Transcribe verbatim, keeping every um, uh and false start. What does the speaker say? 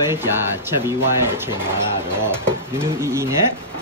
ကြာချက်ပြီးွားရဲ့အချိန်မှာကတော့နူနူအီအီနဲ့။